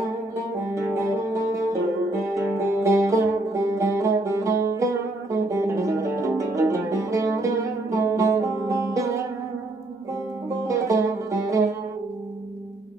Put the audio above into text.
(no speech)